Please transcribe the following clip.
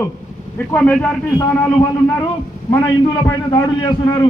ఎక్కువ మెజారిటీ స్థానాలు వాళ్ళు ఉన్నారు. మన హిందువుల పైన దాడులు చేస్తున్నారు.